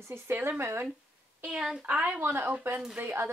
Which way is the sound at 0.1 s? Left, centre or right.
Right.